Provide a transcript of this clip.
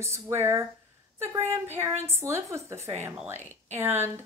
Where the grandparents live with the family and